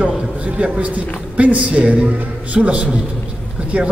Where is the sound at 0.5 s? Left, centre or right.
Right.